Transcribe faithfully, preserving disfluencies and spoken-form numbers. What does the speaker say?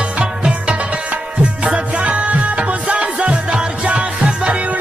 زکا په ځان سردار چا خبرې.